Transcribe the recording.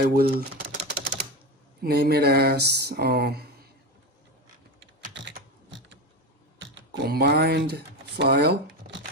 I will name it as combined file.